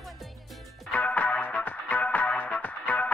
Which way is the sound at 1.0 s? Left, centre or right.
Left.